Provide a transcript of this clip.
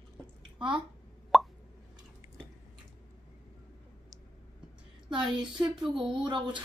어? 나 이 슬프고 우울하고.